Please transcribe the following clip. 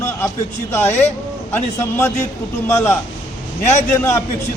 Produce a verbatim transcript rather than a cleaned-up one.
अपेक्षित आहे आणि संबंधित कुटुंबाला न्याय देणं अपेक्षित.